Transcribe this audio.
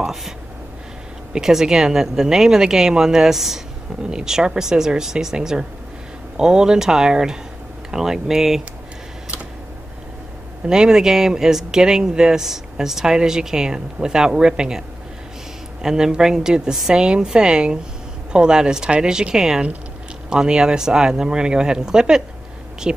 Off. Because again, the name of the game on this, I need sharper scissors. These things are old and tired, kind of like me. The name of the game is getting this as tight as you can without ripping it. And then do the same thing, pull that as tight as you can on the other side. And then we're going to go ahead and clip it. Keep